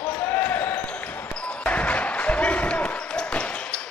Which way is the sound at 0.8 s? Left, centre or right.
Left.